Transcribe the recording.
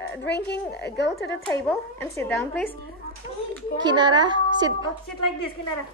Drinking, go to the table and sit down, please. Kinara, sit. Oh, sit like this, Kinara.